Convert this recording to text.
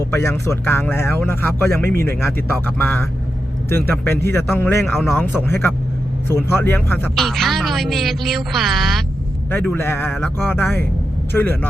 ไปยังส่วนกลางแล้วนะครับ ก็ยังไม่มีหน่วยงานติดต่อกลับมา จึงจำเป็นที่จะต้องเร่งเอาน้องส่งให้กับศูนย์เพาะเลี้ยงพันธุ์สัตว์ป่า อีก บ้านบางละมุง 500 เมตรเลี้ยวขวา ได้ดูแลแล้วก็ได้ช่วยเหลือน้อง